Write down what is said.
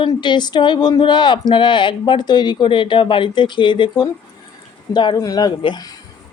Test হয় বন্ধুরা, আপনারা একবার তৈরি করে এটা বাড়িতে খেয়ে দেখুন, দারুণ লাগবে।